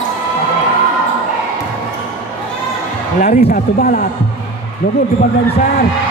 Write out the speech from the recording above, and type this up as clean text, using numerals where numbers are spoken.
Larissa to Balat. No good, rebound by Sir.